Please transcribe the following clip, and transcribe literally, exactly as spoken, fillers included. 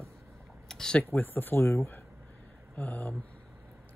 Sick with the flu. Um,